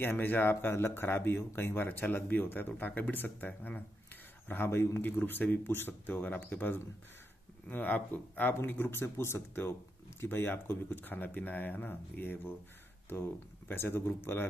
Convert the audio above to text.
हमेशा आपका लक खराब ही हो, कई बार अच्छा लक भी होता है तो टाका भिड़ सकता है, है ना। और हाँ भाई, उनके ग्रुप से भी पूछ सकते हो, अगर आपके पास आप उनके ग्रुप से पूछ सकते हो कि भाई आपको भी कुछ खाना पीना है, है ना, ये वो। तो वैसे तो ग्रुप वाला।